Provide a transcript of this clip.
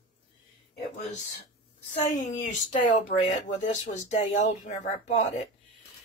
It was saying use stale bread. Well, this was day old whenever I bought it.